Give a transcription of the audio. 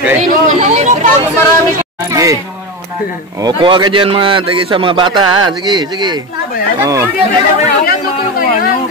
Okay. Sige. O, kuha ka dyan mga tagi sa mga bata ha. Sige, sige. Oh.